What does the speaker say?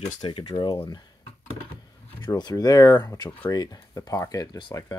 Just take a drill and drill through there, which will create the pocket just like that.